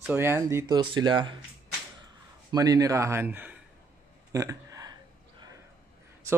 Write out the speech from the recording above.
So yan, dito sila maninirahan. So